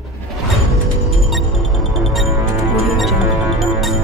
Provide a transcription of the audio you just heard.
Audio Jungle.